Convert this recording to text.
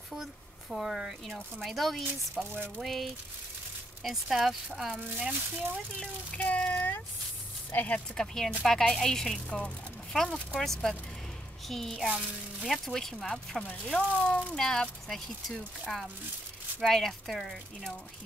Food for, you know, for my doggies while we're away and stuff. And I'm here with Lucas. I had to come here in the back. I usually go on the front, of course, but we have to wake him up from a long nap that he took right after, you know,